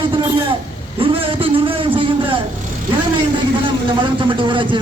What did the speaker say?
நிர்வாகத்தை நிர்வாகம் செய்கின்ற நிலைமை இன்றைக்கு தினம் இந்த மலுமிச்சம்பட்டி ஊராட்சி.